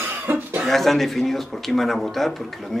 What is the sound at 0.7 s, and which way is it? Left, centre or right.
Speech, centre.